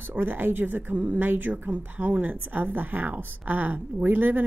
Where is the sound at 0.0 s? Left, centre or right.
Right.